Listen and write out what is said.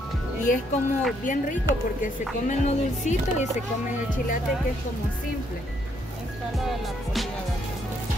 Y es como bien rico porque se comen lo dulcito y se comen el chilate, que es como simple. Está lo de la poleada.